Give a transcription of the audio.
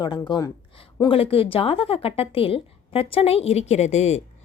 தொடங்கும். உங்களுக்கு ஜாதக கட்டத்தில் பிரச்சனை இருக்கிறது.